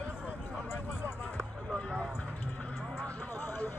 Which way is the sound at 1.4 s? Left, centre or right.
Centre.